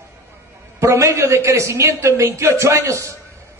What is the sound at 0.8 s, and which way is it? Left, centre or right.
A man's voice, right.